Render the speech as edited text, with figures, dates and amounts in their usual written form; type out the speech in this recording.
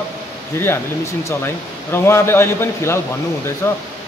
फेरि हामीले मेसिन चलायौँ र उहाँहरूले अहिले पनि फिलहाल भन्नुहुँदैछ।